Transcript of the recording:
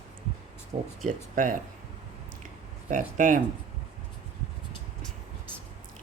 6 7 8 8 แต้ม